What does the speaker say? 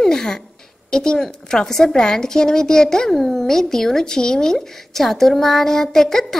නැහැ. ඉතින් professor brand කියන විදියට මේ දියුණු ජීවීන් චතුර්මානයත් එක්ක.